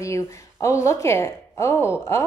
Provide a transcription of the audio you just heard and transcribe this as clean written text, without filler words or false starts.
you. Oh, look it. Oh.